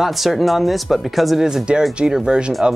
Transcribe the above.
Not certain on this, but because it is a Derek Jeter version of